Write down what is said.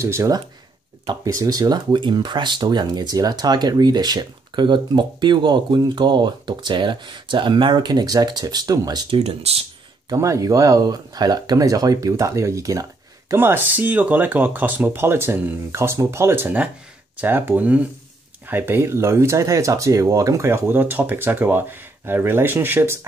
少少啦，特別少少啦，會 impress 到人嘅字啦。Target readership，佢個目標嗰個讀者咧就係 American executives，都唔係 students。咁啊，如果有係啦，咁你就可以表達呢個意見啦。咁啊 C 嗰個咧，佢話 Cosmopolitan，Cosmopolitan 咧就係一本係俾女仔睇嘅雜誌嚟喎。咁佢有好多 topics 啊，佢話relationships。